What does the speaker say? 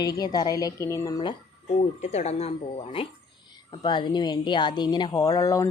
മെഴുകിയ തറയിലേക്ക് ഇനി നമ്മൾ പൂവിട്ട് തുടങ്ങാൻ പോവുകയാണേ. അപ്പോൾ അതിന് വേണ്ടി ആദ്യം ഇങ്ങനെ ഹോളുള്ളതുകൊണ്ട്.